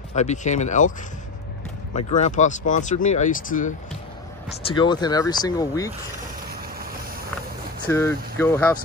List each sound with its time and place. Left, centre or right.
0.1 s speech: left
2.0 s speech: left
6.5 s vehicle: right
7.9 s speech: centre